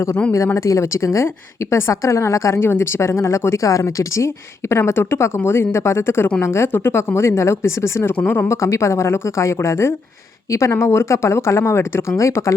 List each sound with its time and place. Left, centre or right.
0.3 s a woman's voice: left
8.1 s speech: left
8.4 s a woman's voice: left